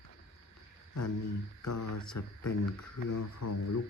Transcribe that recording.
อันนี้ก็จะเป็นเครื่องของลูก